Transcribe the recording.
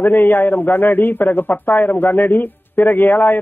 15,000 கன அடி, பிறகு 10,000 கன அடி, பிறகு 7,000.